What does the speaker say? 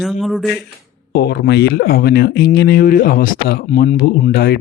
ഞങ്ങളുടെ ഓർമ്മയിൽ അവന് ഇങ്ങനെയൊരു അവസ്ഥ മുൻപ് ഉണ്ടായിട്ടില്ല.